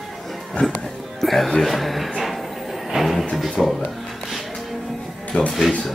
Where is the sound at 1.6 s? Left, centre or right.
Centre.